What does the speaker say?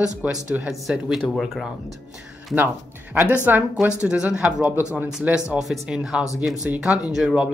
Quest 2 headset with a workaround. Now, at this time, Quest 2 doesn't have Roblox on its list of its in-house games, so you can't enjoy Roblox.